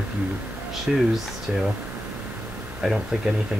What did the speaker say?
If you choose to. I don't think anything.